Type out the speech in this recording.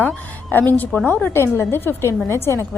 மிஞ்சி போனால் ஒரு 10லேருந்து 15 மினிட்ஸ் எனக்கு.